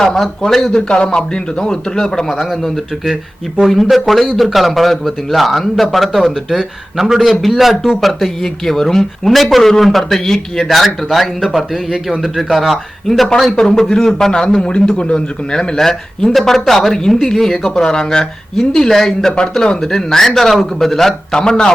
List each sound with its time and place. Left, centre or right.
0.0 s speech: centre
0.8 s speech: left
2.3 s speech: centre
3.8 s a man's voice: centre
13.6 s speech: centre
13.8 s a man's voice: centre
14.1 s speech: centre
21.1 s speech: centre